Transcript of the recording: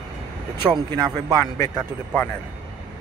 The chunking of the band better to the panel.